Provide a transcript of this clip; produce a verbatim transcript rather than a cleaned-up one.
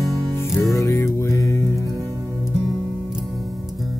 Surely will.